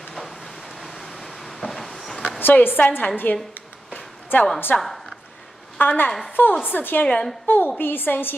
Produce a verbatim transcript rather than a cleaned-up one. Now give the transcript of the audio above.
所以三禅天再往上，阿难复次天人不逼身心。